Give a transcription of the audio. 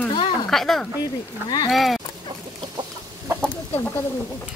ᱵᱟᱠᱷᱟᱡ ᱫᱚ᱾ ᱦᱮᱸ᱾ ᱚᱱᱠᱟ ᱫᱚ ᱵᱟᱹᱱᱩᱜᱼᱟ᱾